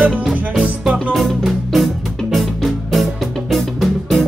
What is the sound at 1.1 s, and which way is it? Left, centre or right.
Music, centre.